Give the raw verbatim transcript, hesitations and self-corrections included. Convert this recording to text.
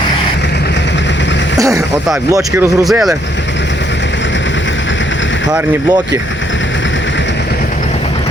Отак, блочки розгрузили. Гарні блоки.